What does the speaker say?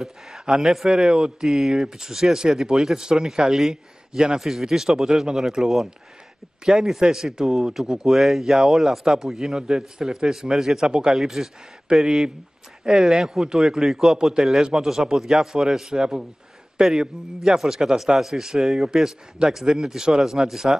Ανέφερε ότι επί της ουσίας η αντιπολίτευση στρώνει χαλί για να αμφισβητήσει το αποτέλεσμα των εκλογών. Ποια είναι η θέση του ΚΚΕ για όλα αυτά που γίνονται τις τελευταίες ημέρες, για τις αποκαλύψεις περί ελέγχου του εκλογικού αποτελέσματος από διάφορες καταστάσεις, οι οποίες, εντάξει, δεν είναι της ώρας να τις